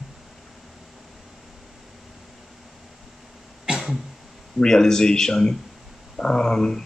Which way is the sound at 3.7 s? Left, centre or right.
Centre.